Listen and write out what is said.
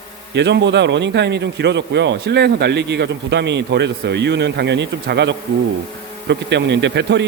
예전보다 러닝 타임이 좀 길어졌고요. 실내에서 날리기가 좀 부담이 덜해졌어요. 이유는 당연히 좀 작아졌고 그렇기 때문인데, 배터리.